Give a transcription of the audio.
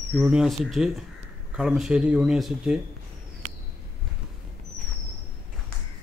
University, Kalamassery university.